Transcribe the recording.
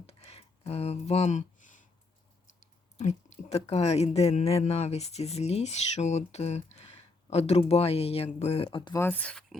Вам така іде ненависть і злість, що от одрубає якби від вас.